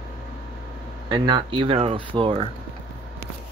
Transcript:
And not even on the floor.